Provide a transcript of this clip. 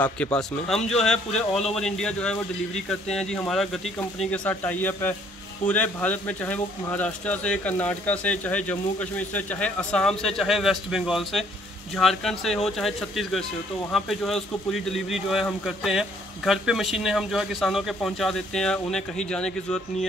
आपके पास में? हम जो है पूरे ऑल ओवर इंडिया जो है वो डिलीवरी करते हैं जी। हमारा गति कंपनी के साथ टाई अप है पूरे भारत में, चाहे वो महाराष्ट्र से, कर्नाटका से, चाहे जम्मू कश्मीर से, चाहे असम से, चाहे वेस्ट बंगाल से, झारखंड से हो, चाहे छत्तीसगढ़ से हो, तो वहाँ पे जो है उसको पूरी डिलीवरी जो है हम करते हैं। घर पे मशीनें हम जो है किसानों के पहुँचा देते हैं, उन्हें कहीं जाने की ज़रूरत नहीं है।